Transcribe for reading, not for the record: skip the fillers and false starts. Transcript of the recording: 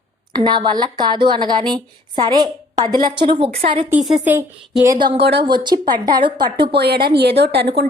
నా వల్ల కాదు అనగానే, సరే 10 లక్షలు ఒకసారి తీసేసే, ఏ దొంగోడో వచ్చి పడ్డాడు పట్టుపోయాడని ఏదో అనుకుంటా.